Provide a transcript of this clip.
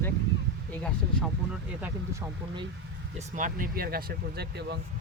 এই ঘাসের সম্পূর্ণ, এটা কিন্তু সম্পূর্ণই স্মার্ট নেপিয়ার ঘাসের প্রজেক্ট এবং